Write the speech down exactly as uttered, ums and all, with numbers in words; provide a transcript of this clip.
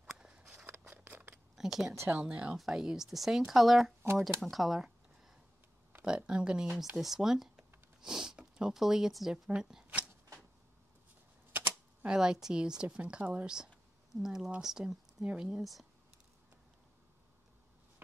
I can't tell now if I use the same color or a different color, but I'm gonna use this one. Hopefully it's different. I like to use different colors, and I lost him. There he is.